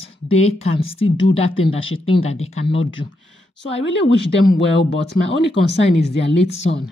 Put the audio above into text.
They can still do that thing that she thinks that they cannot do. So I really wish them well, but my only concern is their late son.